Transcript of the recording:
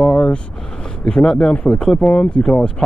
Bars. If you're not down for the clip-ons, you can always pop